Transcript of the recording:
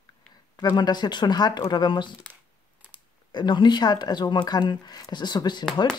Wenn man das jetzt schon hat oder wenn man es noch nicht hat, also man kann, das ist so ein bisschen Holz.